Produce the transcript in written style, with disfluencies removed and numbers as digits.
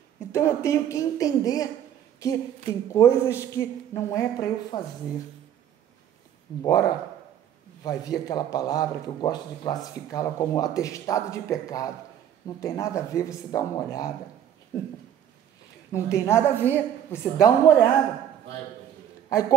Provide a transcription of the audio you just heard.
Então eu tenho que entender que tem coisas que não é para eu fazer. Embora vai vir aquela palavra que eu gosto de classificá-la como atestado de pecado. Não tem nada a ver você dar uma olhada. Não tem nada a ver você dar uma olhada. Aí